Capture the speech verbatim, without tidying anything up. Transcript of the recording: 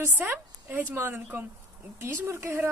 Дідусем Гетьманенком у піжмурки грали.